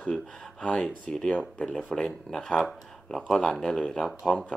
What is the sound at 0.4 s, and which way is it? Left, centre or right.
Speech, centre.